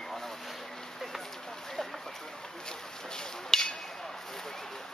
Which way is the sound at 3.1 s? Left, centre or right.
Centre.